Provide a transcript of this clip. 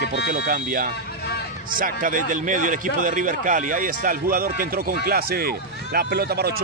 ¿Por qué lo cambia? Saca desde el medio el equipo de River Cali. Ahí está el jugador que entró con clase. La pelota para Ochoa.